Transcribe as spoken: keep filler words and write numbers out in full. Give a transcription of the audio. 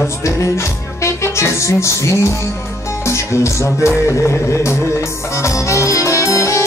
Разбереш, че си всичко за мен.